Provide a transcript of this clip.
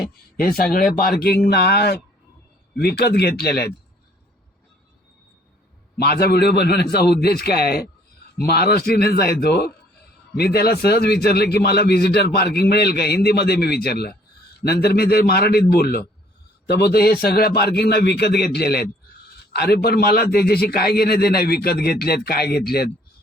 हे सगळे पार्किंग ना विकत घेतलेले आहेत. माझा व्हिडिओ बनवण्याचा उद्देश काय आहे, महाराष्ट्रीयनच आहे तो. मी त्याला सहज विचारलं की मला व्हिजिटर पार्किंग मिळेल का, हिंदीमध्ये मी विचारलं. नंतर मी ते मराठीत बोललो, तर बोलतो हे सगळ्या पार्किंगना विकत घेतलेले आहेत. अरे पण मला त्याच्याशी काय घेणे देणं आहे, विकत घेतलेत काय घेतलेत.